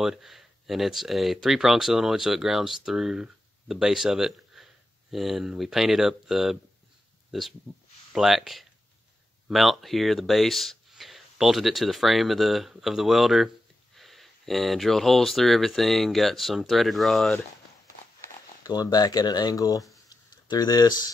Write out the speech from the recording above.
And it's a 3-prong solenoid, so it grounds through the base of it. And we painted up this black mount here, the base, bolted it to the frame of the welder, and drilled holes through everything. Got some threaded rod going back at an angle through this.